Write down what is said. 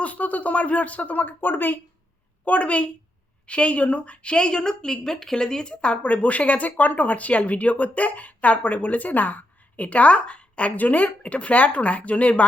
প্রশ্ন তো তোমার ভিউয়ার্সরা তোমাকে করবেই করবেই। সেই জন্য ক্লিকবেট খেলে দিয়েছে। তারপরে বসে গেছে কন্ট্রোভার্সিয়াল ভিডিও করতে। তারপরে বলেছে না, এটা একজনের, এটা ফ্ল্যাটও না, একজনের।